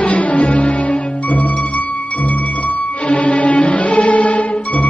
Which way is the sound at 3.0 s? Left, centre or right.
Left.